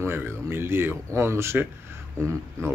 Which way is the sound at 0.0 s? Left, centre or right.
Right.